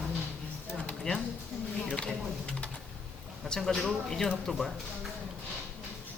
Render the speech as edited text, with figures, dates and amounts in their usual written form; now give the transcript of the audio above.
그냥 이렇게. 마찬가지로 이 녀석도 뭐야?